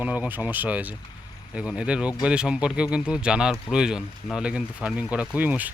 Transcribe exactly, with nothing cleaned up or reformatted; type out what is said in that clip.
কোনো রকম সমস্যা হয়েছে। দেখুন, এদের রোগ ব্যাধি সম্পর্কেও কিন্তু জানার প্রয়োজন, নাহলে কিন্তু ফার্মিং করা খুবই মুশকিল।